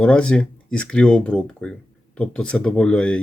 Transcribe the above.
Разі із кріообробкою. Тобто це додає.